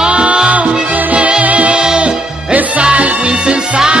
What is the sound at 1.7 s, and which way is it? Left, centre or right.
Music, right.